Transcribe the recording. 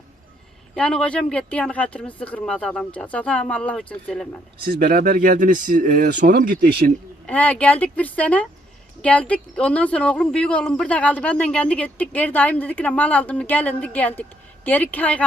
Yani kocam gitti, yani hatırımızı kırmadı adamcağız. Adam Allah için söylemeli. Siz beraber geldiniz, siz, sonra mı gitti eşin? He, geldik bir sene. Geldik, ondan sonra oğlum, büyük oğlum burada kaldı. Benden kendi gittik. Geri dayım dedi ki mal aldım gelin geldik. Geri 2 ay.